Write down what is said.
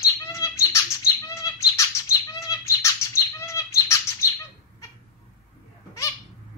(no speech)